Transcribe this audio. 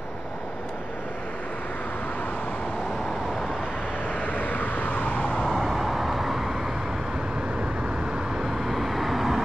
(no speech)